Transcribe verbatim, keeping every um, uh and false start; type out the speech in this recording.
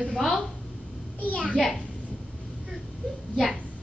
The ball? Yeah. Yes. Yes.